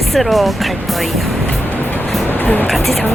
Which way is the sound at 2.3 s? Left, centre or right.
Left.